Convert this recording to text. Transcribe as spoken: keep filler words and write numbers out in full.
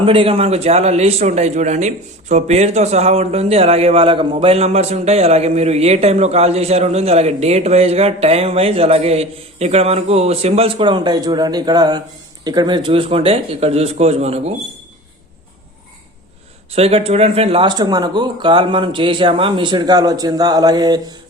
Complete ఇక్కడ మనకు చాలా లిస్ట్ ఉంటాయి చూడండి. సో పేరుతో సహా ఉంటుంది, అలాగే వాళ్ళ యొక్క మొబైల్ నంబర్స్ ఉంటాయి, అలాగే మీరు ఏ టైంలో కాల్ చేశారు ఉంటుంది, అలాగే డేట్ వైజ్గా, టైం వైజ్, అలాగే ఇక్కడ మనకు సింబల్స్ కూడా ఉంటాయి చూడండి. ఇక్కడ ఇక్కడ మీరు చూసుకుంటే ఇక్కడ చూసుకోవచ్చు మనకు. సో ఇక్కడ చూడండి ఫ్రెండ్, లాస్ట్ మనకు కాల్ మనం చేశామా, మిస్డ్ కాల్ వచ్చిందా, అలాగే.